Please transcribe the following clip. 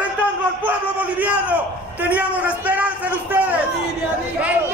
Representando al pueblo boliviano, teníamos esperanza en ustedes.